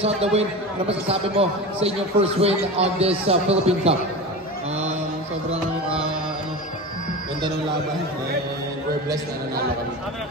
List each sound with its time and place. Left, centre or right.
0.0 s a man's voice: centre
5.5 s music: centre